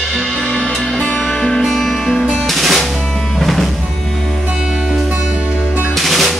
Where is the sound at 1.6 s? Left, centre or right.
Centre.